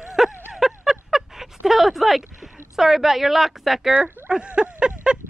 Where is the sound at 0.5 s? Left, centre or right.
Centre.